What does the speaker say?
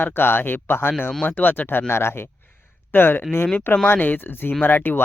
का हे पाहणं महत्त्वाचं ठरणार आहे. तर नेहमीप्रमाणेच झी मराठी.